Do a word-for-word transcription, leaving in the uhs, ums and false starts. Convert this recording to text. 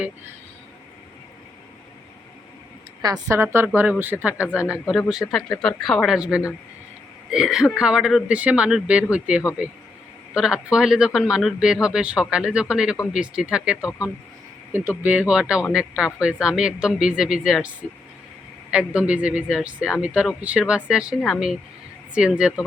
কাজ ছাড়া তো আর ঘরে বসে থাকা যায় না, ঘরে বসে থাকলে তো আর খাবার আসবে না। খাবারের উদ্দেশ্যে মানুষ বের হইতে হবে। তো রাত পোহাইলে যখন মানুষ বের হবে, সকালে যখন এরকম বৃষ্টি থাকে তখন কিন্তু বের হওয়াটা অনেক টাফ হয়েছে। আমি একদম ভিজে ভিজে আসছি, একদম ভিজে ভিজে আসছি। আমি তো আর অফিসের বাসে আসিনি, আমি সিএনজি।